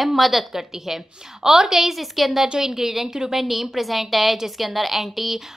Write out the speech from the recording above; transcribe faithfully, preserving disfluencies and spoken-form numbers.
मदद करती है। और गाइस इसके अंदर जो इंग्रेडिएंट के रूप में नीम प्रेजेंट है, जिसके अंदर एंटी।